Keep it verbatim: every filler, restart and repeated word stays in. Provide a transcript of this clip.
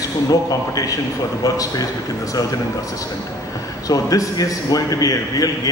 No competition for the workspace between the surgeon and the assistant. So this is going to be a real game.